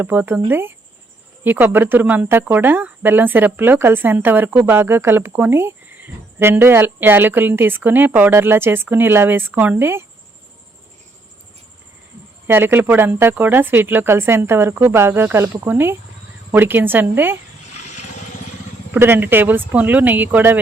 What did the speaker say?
సరిపోతుంది. ఈ కొబ్బరి తురుము అంతా కూడా బెల్లం సిరప్లో కలిసేంత వరకు బాగా కలుపుకొని 2 యాలకులను తీసుకుని పౌడర్లా చేసుకుని ఇలా వేసుకోండి. యాలకుల పొడి అంతా కూడా స్వీట్లో కలిసేంత వరకు బాగా కలుపుకొని ఉడికించండి. ఇప్పుడు 2 టేబుల్ స్పూన్లు నెయ్యి కూడా.